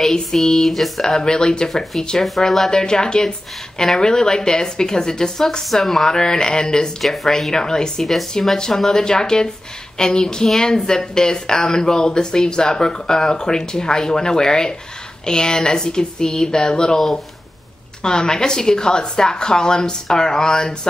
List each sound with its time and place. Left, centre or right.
0.4 s a sound: centre
1.0 s speech: left
2.4 s speech: centre
2.7 s speech: left
5.8 s speech: centre
6.0 s speech: left
7.0 s speech: centre
7.5 s speech: left
8.0 s a sound: centre
8.5 s speech: centre
18.0 s speech: left